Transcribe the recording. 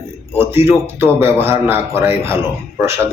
অতিরিক্ত ব্যবহার না করাই ভালো। প্রসাদ।